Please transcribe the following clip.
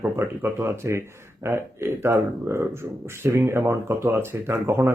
Property কত আছে, তার সেভিং অ্যামাউন্ট কত আছে, তার গহনা।